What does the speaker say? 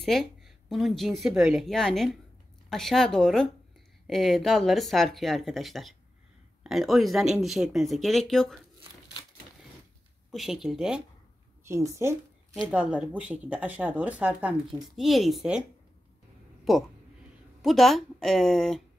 Bunun cinsi böyle. Yani aşağı doğru dalları sarkıyor arkadaşlar. Yani o yüzden endişe etmenize gerek yok. Bu şekilde cinsi ve dalları bu şekilde aşağı doğru sarkan bir cins. Diğeri ise bu. Bu da